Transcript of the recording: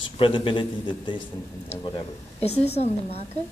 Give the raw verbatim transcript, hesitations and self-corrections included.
Spreadability, the taste, and, and, and whatever. Is this on the market?